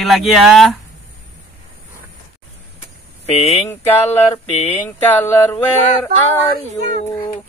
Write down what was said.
Lagi ya. Pink color, pink color, where are you?